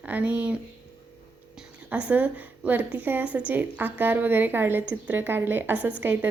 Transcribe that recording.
आणि असं वरती काय असं जे आकार वगैरे काढले, चित्र काढले, असंच काहीतरी.